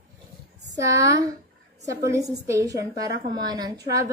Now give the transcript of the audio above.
Sa police station para kumuha ng travel.